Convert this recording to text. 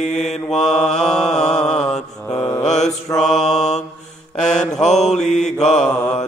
In one, O strong and holy God.